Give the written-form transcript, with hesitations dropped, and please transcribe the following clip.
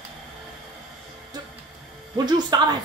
Would you stop it?